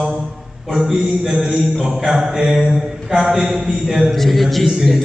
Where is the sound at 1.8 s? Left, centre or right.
Centre.